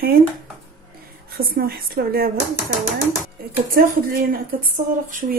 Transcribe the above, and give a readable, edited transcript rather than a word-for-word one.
حين خصنا نحصلوا عليها بهذا القوام. كتاخذ لينا، كتستغرق شوية.